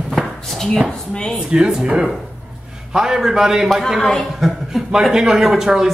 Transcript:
Excuse me. Excuse you. Hi, everybody. Mike Pingel. Mike Pingel here with Charlie.